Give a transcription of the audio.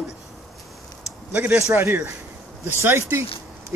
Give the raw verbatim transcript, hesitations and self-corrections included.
Look at this right here. The safety.